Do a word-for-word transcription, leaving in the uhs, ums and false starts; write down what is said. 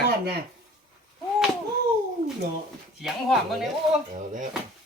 อนนะ โอ้ เนาะ เสียงหอมเบิ่งเลยโอ้ เอาแล้ว